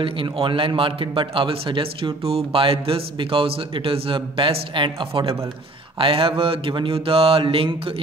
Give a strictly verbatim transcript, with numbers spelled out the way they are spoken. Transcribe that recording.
In online market, but I will suggest you to buy this because it is uh, best and affordable. I have uh, given you the link.